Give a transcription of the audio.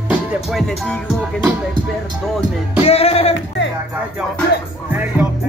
Y después le digo que no me perdone. Yeah.